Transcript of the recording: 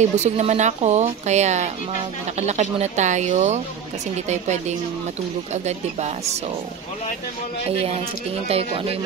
Busog naman ako, kaya maglakad-lakad muna tayo kasi hindi tayo pwedeng matulog agad, 'di ba? So, ayan, so tingin tayo kung ano yung